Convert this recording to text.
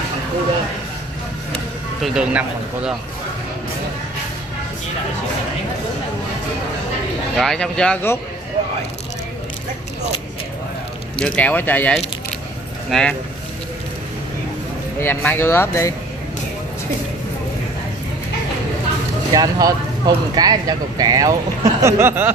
Tương đương 5 phần cô đơn. Rồi xong chưa Cúc? Đưa kẹo quá trời vậy. Nè. Bây giờ mang vô lớp đi. Cho anh thôi hôn một cái anh cho cục kẹo.